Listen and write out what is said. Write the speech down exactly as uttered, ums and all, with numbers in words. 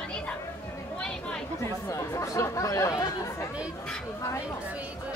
Ti znaš, što ja.